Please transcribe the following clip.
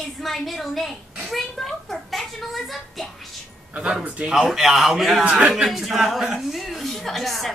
Is my middle name. Rainbow Professionalism Dash. I thought it was danger. How many middle names do you have? She's got like 7.